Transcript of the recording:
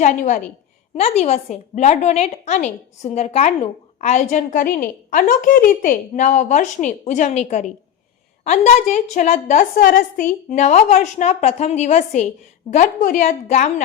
જાન્યુઆરીના દિવસે blood donate અને સુંદરકાંડનું આયોજન કરીને અનોખી રીતે નવા વર્ષની ઉજવણી કરી. અંદાજે છેલ્લા 10 વર્ષથી નવા વર્ષના પ્રથમ દિવસે ગઢ બોરિયાદ ગામના.